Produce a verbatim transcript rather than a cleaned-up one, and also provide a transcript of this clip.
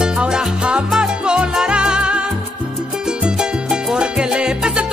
Ahora jamás volará, porque le pesa.